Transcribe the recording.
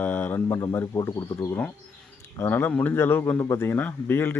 Run பண்ணுற மாதிரி போட்டு கொடுத்துட்ருக்குறோம். அதனால் முடிஞ்ச அளவுக்கு வந்து பார்த்திங்கன்னா பிஎல்டி.